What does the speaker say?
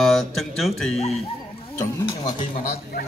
Chân trước thì chuẩn, nhưng mà khi mà nó.